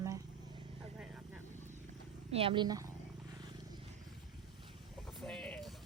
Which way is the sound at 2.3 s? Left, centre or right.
Centre.